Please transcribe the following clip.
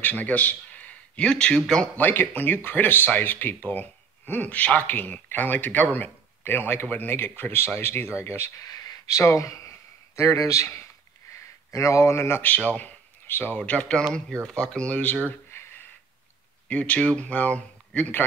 And I guess YouTube don't like it when you criticize people. Shocking. Kind of like the government. They don't like it when they get criticized either, I guess. So, there it is. And all in a nutshell. So, Jeff Dunham, you're a fucking loser. YouTube, well, you can kind